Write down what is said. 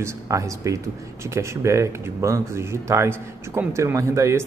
A respeito de cashback, de bancos digitais, de como ter uma renda extra.